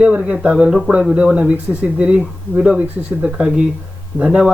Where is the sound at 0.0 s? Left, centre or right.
Centre.